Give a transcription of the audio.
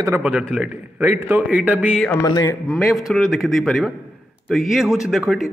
କେତେଟା ପଚାରିଥିଲା ଏଠି, ରାଇଟ୍? ତ ଏଇଟା ବି ଆମମାନେ ମ୍ୟାପ୍ ଥ୍ରୁରେ ଦେଖିଦେଇପାରିବା। ତ ଇଏ ହେଉଛି ଦେଖ ଏଠି।